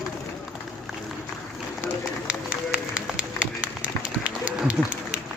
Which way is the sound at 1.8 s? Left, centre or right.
Centre.